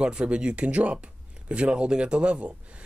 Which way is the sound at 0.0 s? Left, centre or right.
Centre.